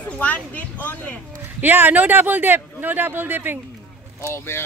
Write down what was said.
One dip only. Yeah, no double dip. No double dipping. Oh man.